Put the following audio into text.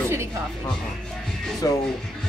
Shitty coffee. So.